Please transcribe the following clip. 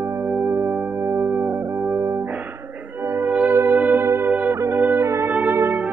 (no speech)